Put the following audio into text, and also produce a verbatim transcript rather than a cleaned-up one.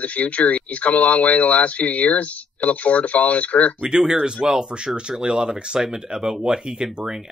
The future. He's come a long way in the last few years. I look forward to following his career. We do here as well, for sure. Certainly a lot of excitement about what he can bring.